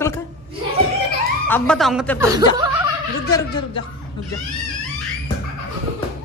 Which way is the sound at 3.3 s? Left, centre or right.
Centre.